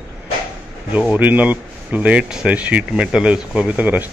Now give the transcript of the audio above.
जो original plates है, sheet metal है, उसको अभी तक रस्ट।